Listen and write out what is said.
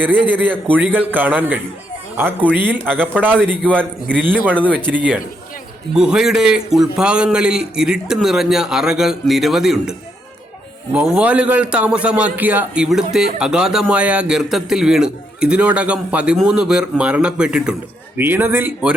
ചെറിയ ചെറിയ കുഴികൾ കാണാൻ കഴിയും. ആ കുഴിയിൽ അകപ്പെടാതിരിക്കുവാൻ ഗ്രില്ല് പണിത് വെച്ചിരിക്കുകയാണ്. ഗുഹയുടെ ഉൾഭാഗങ്ങളിൽ ഇരുട്ട് നിറഞ്ഞ അറകൾ നിരവധിയുണ്ട്. വവ്വാലുകൾ താമസമാക്കിയ ഇവിടുത്തെ അഗാധമായ ഗർത്തത്തിൽ വീണ് ഇതിനോടകം 13 പേർ മരണപ്പെട്ടിട്ടുണ്ട്. വീണതിൽ.